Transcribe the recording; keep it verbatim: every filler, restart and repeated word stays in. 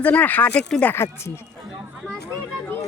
হাট একটু দেখাচ্ছি।